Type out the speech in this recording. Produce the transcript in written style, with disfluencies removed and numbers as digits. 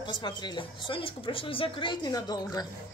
Посмотрели. Сонечку пришлось закрыть ненадолго.